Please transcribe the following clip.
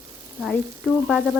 আর একটু ভাজা।